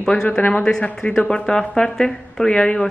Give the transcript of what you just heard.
Pues eso, tenemos desastrito por todas partes, porque ya digo,